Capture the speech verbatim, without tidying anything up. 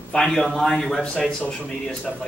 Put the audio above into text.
Find you online, your website, social media, stuff like